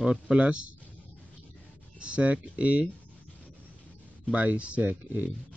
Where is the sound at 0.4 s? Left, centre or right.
Right.